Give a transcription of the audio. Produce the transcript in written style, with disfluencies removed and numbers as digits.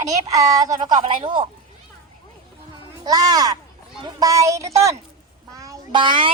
อันนี้ส่วนประกอบอะไรลูก รากหรือใบหรือต้น ใบ ใบ